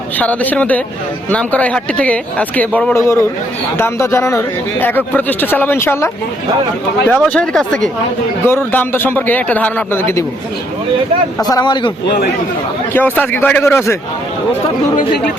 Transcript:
সারা দেশের মধ্যে নাম করা এই হাটটি থেকে আজকে বড় বড় গরুর দাম দর জানানোর একক প্রচেষ্টা চালাবো ইনশাআল্লাহ। ব্যবসায়ীর কাছ থেকে গরুর দাম দর সম্পর্কে একটা ধারণা আপনাদেরকে দিব। আসসালামু আলাইকুম, কি অবস্থা? আজকে কয়টা গরু আছে? ওস্তাদ, গরু।